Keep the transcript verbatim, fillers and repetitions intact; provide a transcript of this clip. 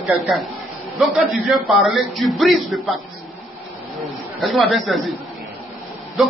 Quelqu'un. Donc quand tu viens parler, tu brises le pacte. Est-ce qu'on m'a bien saisi? Donc